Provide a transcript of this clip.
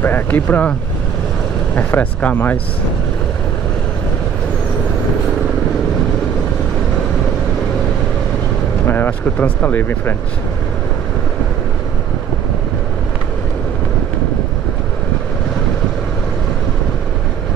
Pé aqui pra refrescar mais. Eu acho que o trânsito tá livre em frente.